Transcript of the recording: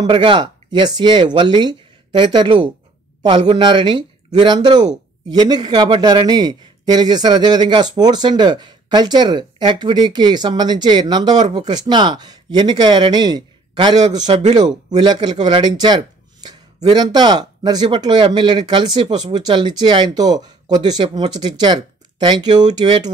మెంబర్గా ఎస్ఏ వల్లి తదితరులు పాల్గొన్నారని, వీరందరూ ఎన్నిక కాబడ్డారని తెలియజేశారు. అదేవిధంగా sports and culture యాక్టివిటీకి సంబంధించి నందవరపు కృష్ణ ఎన్నికయ్యారని కార్యవర్గ సభ్యులు విలేకరులకు వెల్లడించారు. వీరంతా నర్సీపట్నం ఎమ్మెల్యేని కలిసి పుష్పగుచ్చాలనిచ్చి ఆయనతో కొద్దిసేపు ముచ్చటించారు. Thank you. టివేట్.